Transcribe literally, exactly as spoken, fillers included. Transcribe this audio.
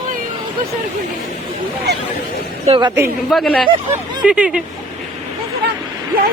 तो का ते बघ ना.